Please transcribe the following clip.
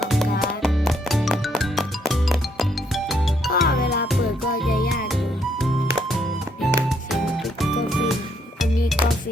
การ์ด ก็เวลาเปิดก็จะยากอยู่ เนี่ยเสียงก็ฟินอันนี้ก็ฟิน